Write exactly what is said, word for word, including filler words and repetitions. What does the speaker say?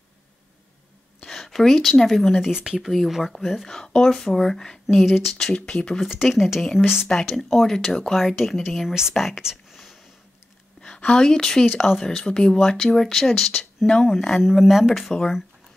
For each and every one of these people you work with or for needed to treat people with dignity and respect in order to acquire dignity and respect. How you treat others will be what you are judged, known, and remembered for.